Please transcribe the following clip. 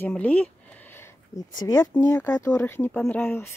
Земли. И цвет некоторых не понравился.